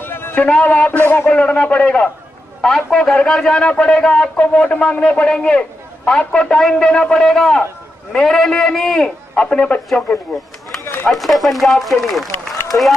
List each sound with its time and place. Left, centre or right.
0.0 s a man's voice: left
1.3 s a man's voice: centre
10.8 s run: left
11.1 s speech: centre
12.7 s speech: left